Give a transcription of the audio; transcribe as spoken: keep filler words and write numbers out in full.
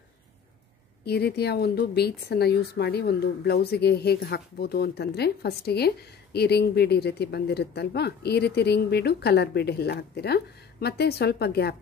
ಈ ರೀತಿಯ ಒಂದು ಬೀಡ್ಸನ್ನು ಯೂಸ್ ಮಾಡಿ ಒಂದು ಬ್ಲೌಸಿಗೆ ಹೇಗೆ ಹಾಕ್ಬೋದು ಅಂತಂದರೆ, ಫಸ್ಟಿಗೆ ಈ ರಿಂಗ್ ಬೀಡ್ ಈ ರೀತಿ ಬಂದಿರುತ್ತಲ್ವಾ, ಈ ರೀತಿ ರಿಂಗ್ ಬೀಡು ಕಲರ್ ಬೀಡ್ ಎಲ್ಲ ಹಾಕ್ತೀರಾ. ಮತ್ತು ಸ್ವಲ್ಪ ಗ್ಯಾಪ್.